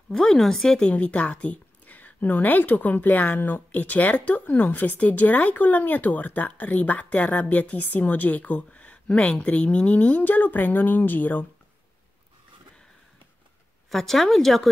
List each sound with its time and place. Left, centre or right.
0.1 s speech: centre
0.9 s speech: left
13.8 s a woman's voice: centre